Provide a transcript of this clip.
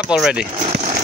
Already.